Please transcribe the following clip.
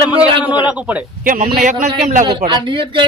મને એકને ન લાગુ પડે. કેમ અમને એકને જ કેમ લાગુ પડે? આ નિયત.